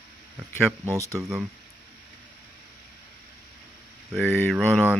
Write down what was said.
I've kept most of them. They run on